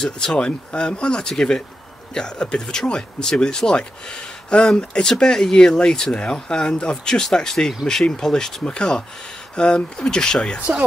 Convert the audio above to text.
At the time, I'd like to give it a bit of a try and see what it's like. It's about a year later now, and I've just actually machine polished my car. Let me just show you. So